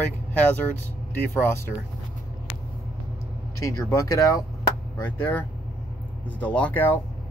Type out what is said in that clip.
Hazards defroster. Change your bucket out right there. This is the lockout.